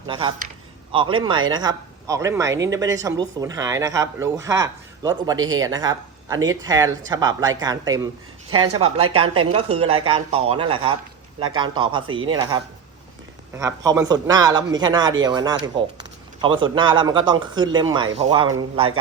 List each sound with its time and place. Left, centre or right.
0.1 s speech: centre
5.4 s speech: right
5.6 s speech: centre
8.6 s speech: right
9.8 s speech: centre